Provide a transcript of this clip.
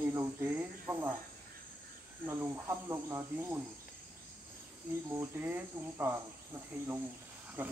Neiloute banga na lungkham louhna ding un ihmute tungtang na theihlouh uh ka